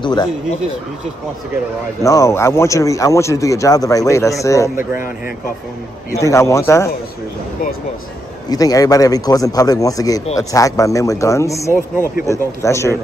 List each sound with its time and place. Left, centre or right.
0.0 s speech: centre
2.0 s speech: centre
6.1 s speech: centre
8.5 s speech: centre